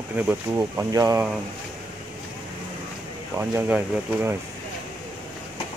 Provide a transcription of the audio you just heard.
Kena beratur panjang. Panjang guys, beratur guys.